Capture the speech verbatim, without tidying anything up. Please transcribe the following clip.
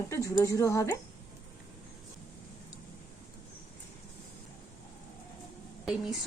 একটু ঝুরো ঝুরো হবে। এই মিশ্রণ।